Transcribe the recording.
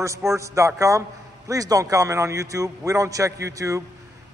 Motorsports.com. Please don't comment on YouTube. We don't check YouTube.